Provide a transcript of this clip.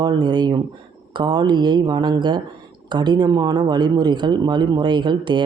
நிறையும். காளியை வணங்க கடினமான வழிமுறைகள்.